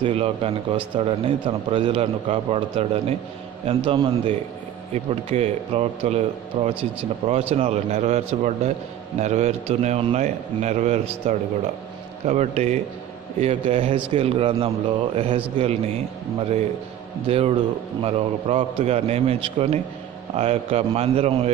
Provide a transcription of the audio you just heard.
ఈ లోకానికి వస్తాడని, తన ప్రజలను కాపాడుతాడని ఎంతోమంది ఇప్పటికే ప్రవక్తలు ప్రవచించిన ప్రవచనాలు నెరవేర్చబడ్డాయి, నెరవేరుతూనే ఉన్నాయి, నెరవేరుస్తాడు కూడా. కాబట్టి ఈ యొక్క యెహెజ్కేలు గ్రంథంలో యెహెజ్కేల్ని మరి దేవుడు మరి ఒక ప్రవక్తగా నియమించుకొని ఆ యొక్క మందిరం.